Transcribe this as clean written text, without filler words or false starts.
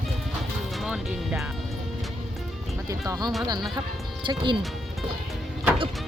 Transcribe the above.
ยูมอนอินดา มาติดต่อห้องพักกันนะครับ เช็คอิน อึ๊บ